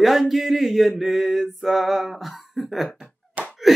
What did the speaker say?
Yangiriye neza.